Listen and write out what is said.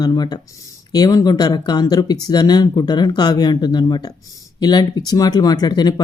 అనమాట. ఏమనుకుంటారు అక్క, అందరూ పిచ్చిదాన్నే అనుకుంటారని కావ్య అంటుందన్నమాట. ఇలాంటి పిచ్చి మాటలు మాట్లాడితేనే.